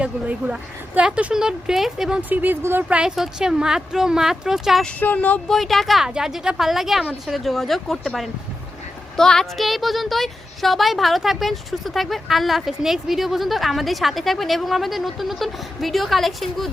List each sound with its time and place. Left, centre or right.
0.0 s speech: centre
2.3 s speech: right
2.6 s speech: right
2.9 s speech: centre
4.9 s speech: left
5.5 s speech: centre